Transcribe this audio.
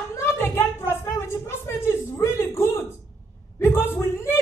I'm not against prosperity. Prosperity is really good because we need.